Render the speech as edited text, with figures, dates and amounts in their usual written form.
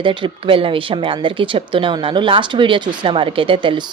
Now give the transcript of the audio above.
అయితే ట్రిప్కి వెళ్ళిన విషయం మీ అందరికీ చెప్తూనే ఉన్నాను. లాస్ట్ వీడియో చూసిన వారికి అయితే తెలుసు.